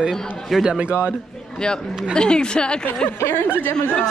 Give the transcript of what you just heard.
You're a demigod. Yep, exactly. Erin's a demigod.